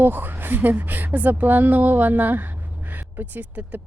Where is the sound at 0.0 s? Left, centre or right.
Right.